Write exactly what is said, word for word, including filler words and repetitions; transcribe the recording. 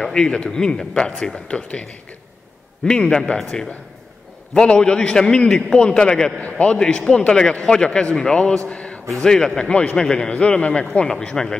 Életünk minden percében történik. Minden percében. Valahogy az Isten mindig pont eleget ad, és pont eleget hagy a kezünkbe ahhoz, hogy az életnek ma is meglegyen az öröme, meg holnap is meglegyen.